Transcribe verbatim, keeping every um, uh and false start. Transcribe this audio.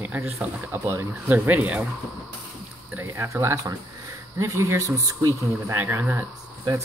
I just felt like uploading another video the day after last one. And if you hear some squeaking in the background, that's, that's